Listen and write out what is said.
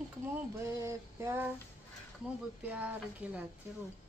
כמו בפאה רגילה, תראו.